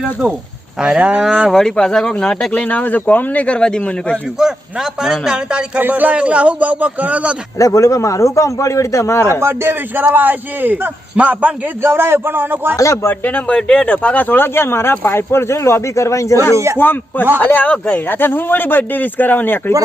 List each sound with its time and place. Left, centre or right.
0.8 s a man's voice: centre
1.5 s speech: centre
2.6 s a man's voice: left
4.4 s a man's voice: centre
5.5 s a man's voice: centre
5.8 s a man's voice: right
7.6 s a man's voice: left
9.4 s a man's voice: right
11.8 s a man's voice: right
12.7 s a man's voice: left
13.1 s a man's voice: left
13.5 s speech: centre; by 16.6 s left
16.7 s a man's voice: left